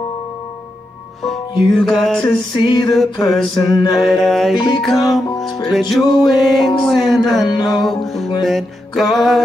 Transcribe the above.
You got to see the person that I become. Spread your wings and I know that God.